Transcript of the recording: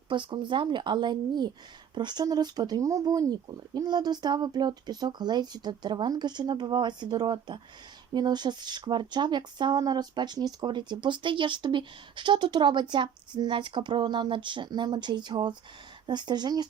Писком землю, але ні про що не розпитував, йому було ніколи. Він ледве став виплювати пісок, глицю та травинки, що набивалися до рота. Він лише шкварчав, як сало на розпеченій сковорідці. "Пусти, я ж тобі, що тут робиться?" Зненацька пролунав над ними чийсь голос. На стежині.